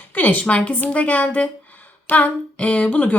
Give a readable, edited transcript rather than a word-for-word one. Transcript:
Güneş merkezinde geldi. Ben bunu